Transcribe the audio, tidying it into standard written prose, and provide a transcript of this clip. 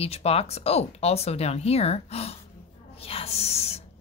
Each box. Oh, also down here. Yes.